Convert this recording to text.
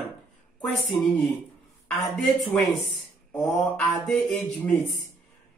Question nie, are they twins or are they age mates?